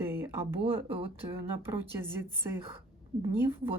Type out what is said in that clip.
Або от на протязі цих днів.